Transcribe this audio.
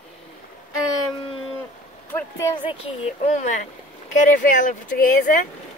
Porque temos aqui uma caravela portuguesa.